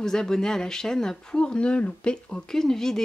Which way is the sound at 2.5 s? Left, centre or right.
Centre.